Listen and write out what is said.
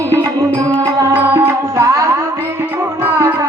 कुणाला. साधुनी कुणाला.